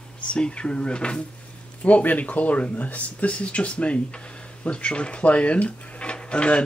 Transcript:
See-through ribbon. There won't be any colour in this. This is just me literally playing and then